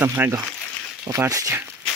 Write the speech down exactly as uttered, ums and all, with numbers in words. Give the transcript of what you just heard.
Następnego. Popatrzcie.